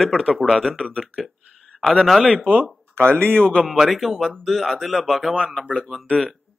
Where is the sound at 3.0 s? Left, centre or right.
Left.